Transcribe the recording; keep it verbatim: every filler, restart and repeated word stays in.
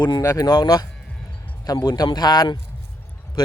ญนะพี่น้องเนาะ ทำบุญทำทาน